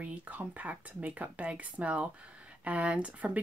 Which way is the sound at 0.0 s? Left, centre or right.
Right.